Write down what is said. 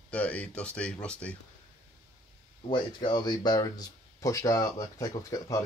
Dirty, dusty, rusty. Waiting to get all the bearings pushed out, I can take off to get the powder.